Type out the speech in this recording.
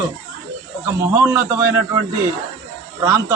ఒక మహోన్నతమైనటువంటి ప్రాంతం.